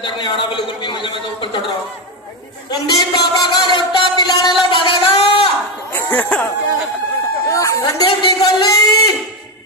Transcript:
नहीं आ रहा, बिल्कुल भी मजा में तो ऊपर चढ़ रहा हूँ। संदीप बाबा का रोटा पिलाने लो भागेगा। संदीप ढिकोली।